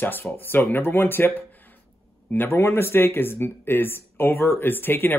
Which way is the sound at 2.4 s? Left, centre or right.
Left.